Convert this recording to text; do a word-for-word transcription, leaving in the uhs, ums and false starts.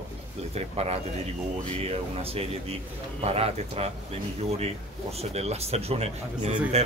Le tre parate dei rigori, una serie di parate tra le migliori forse della stagione intera.